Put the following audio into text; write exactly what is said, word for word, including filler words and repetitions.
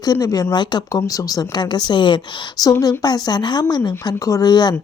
ขึ้นทะเบียนไว้กับกรมส่งเสริมการเกษตร สูงถึง แปดแสนห้าหมื่นหนึ่งพัน ครัวเรือน